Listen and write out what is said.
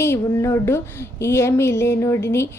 ఉన్నోడు ఏమీ లేనోడిని.